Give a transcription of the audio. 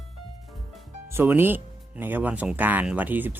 ส่วนวันนี้นะครับวันสงกรานต์วันที่